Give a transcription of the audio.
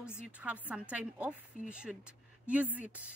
You to have some time off, you should use it.